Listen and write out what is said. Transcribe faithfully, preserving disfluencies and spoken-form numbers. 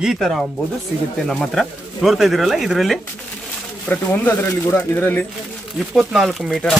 ಈ ತರ ಅಂಬೋದು ಸಿಗುತ್ತೆ ನಮ್ಮ ಹತ್ರ. ನೋಡ್ತಾ ಇದ್ದೀರಲ್ಲ, ಇದರಲ್ಲಿ ಪ್ರತಿಯೊಂದು ಅದರಲ್ಲಿ ಕೂಡ ಇದರಲ್ಲಿ ಇಪ್ಪತ್ನಾಲ್ಕು ಮೀಟರ್.